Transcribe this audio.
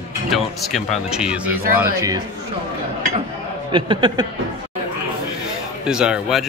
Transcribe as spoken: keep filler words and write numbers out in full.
Don't skimp on the cheese. There's a lot of cheese. So good. These are wedges.